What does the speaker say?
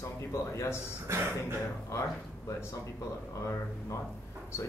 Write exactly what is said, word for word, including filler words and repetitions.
Some people, yes, I think there are, but some people are not. So.